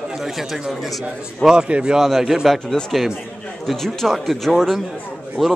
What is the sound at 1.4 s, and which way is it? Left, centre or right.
Speech, centre.